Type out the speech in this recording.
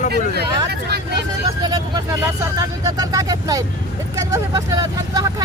आज 24 दिवस बसलेल्या उपोषणाला सरकारची दखल का घेत नाहीत? इतक्या दिवस बसलेल्या त्यांचा हक्क.